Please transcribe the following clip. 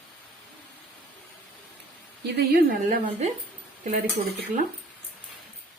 இதையும் நல்லா வந்து கிளறி கொடுத்துக்கலாம்.